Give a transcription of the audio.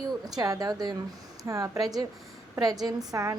அதாவது பிரஜின், சான்.